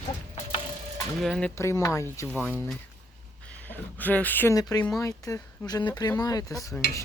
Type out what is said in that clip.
Вже не приймають ванни. Вже що не приймаєте, вже не приймаєте сонячні.